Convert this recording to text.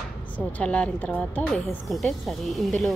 So చల్లారిన తర్వాత వేసేసుకుంటే సరి. ఇందులో.